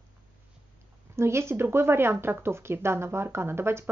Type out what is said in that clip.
Но есть и другой вариант трактовки данного аркана. Давайте